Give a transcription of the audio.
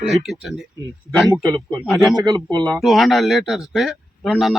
ఎక్కించండి. Drum కలుపుకొని అది ఎంత కలుపుకోవాలా? 200 లీటర్స్కి 2.5.